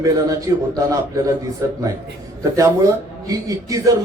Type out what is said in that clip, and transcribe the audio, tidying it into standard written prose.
संमेलनाची होताना आपल्याला दिसत नाही. तर त्यामुळं ही इतकी जर.